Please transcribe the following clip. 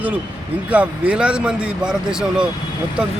ఇంకా వేలాది మంది భారతదేశంలో మొత్తం.